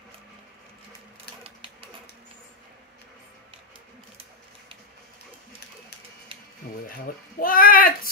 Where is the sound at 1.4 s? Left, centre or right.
Right.